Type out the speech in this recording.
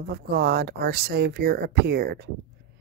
Of God, our Savior, appeared.